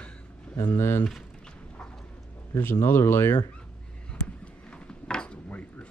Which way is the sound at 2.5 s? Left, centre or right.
Left.